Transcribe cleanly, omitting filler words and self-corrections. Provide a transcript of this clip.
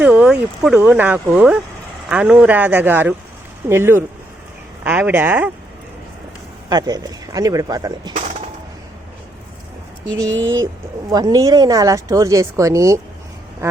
ఇప్పుడు నాకు అనురాధ గారు నెల్లూరు ఆవిడ, అదే అదే అన్నీ పడిపోతున్నాయి. ఇది 1 ఇయర్ అయినా అలా స్టోర్ చేసుకొని.